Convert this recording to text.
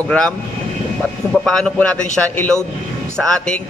Program at kung paano po natin siya i-load sa ating